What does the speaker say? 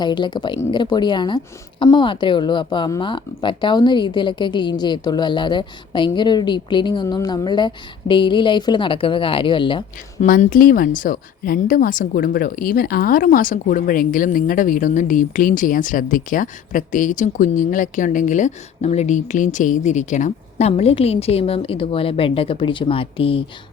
സൈഡിലൊക്കെ ഭയങ്കര പൊടിയാണ്. അമ്മ മാത്രമേ ഉള്ളൂ. അപ്പോൾ അമ്മ പറ്റാവുന്ന രീതിയിലൊക്കെ ക്ലീൻ ചെയ്യത്തുള്ളൂ. അല്ലാതെ ഭയങ്കര ഒരു ഡീപ്പ് ക്ലീനിങ് ഒന്നും നമ്മളുടെ ഡെയിലി ലൈഫിൽ നടക്കുന്ന കാര്യമല്ല. മന്ത്ലി വൺസോ 2 മാസം കൂടുമ്പോഴോ ഈവൻ 6 മാസം കൂടുമ്പോഴെങ്കിലും നിങ്ങളുടെ വീടൊന്ന് ഡീപ്പ് ക്ലീൻ ചെയ്യാൻ ശ്രദ്ധിക്കുക. പ്രത്യേകിച്ചും കുഞ്ഞുങ്ങളൊക്കെ ഉണ്ടെങ്കിൽ നമ്മൾ ഡീപ്പ് ക്ലീൻ ചെയ്തിരിക്കണം. നമ്മൾ ക്ലീൻ ചെയ്യുമ്പം ഇതുപോലെ ബെഡൊക്കെ പിടിച്ച് മാറ്റി.